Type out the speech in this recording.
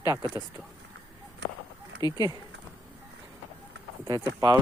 टाकत असतो. ठीक आहे. त्याचं पाव.